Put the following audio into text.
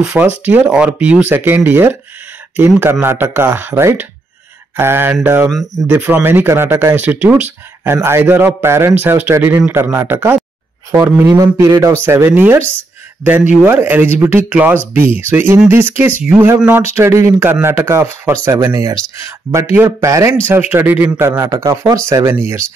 First year or PU second year in Karnataka, right? And they from any Karnataka institutes, and either of parents have studied in Karnataka for minimum period of 7 years, then you are eligibility clause B. So in this case, you have not studied in Karnataka for 7 years, but your parents have studied in Karnataka for 7 years.